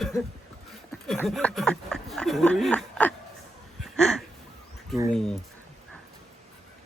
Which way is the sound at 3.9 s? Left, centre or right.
Centre.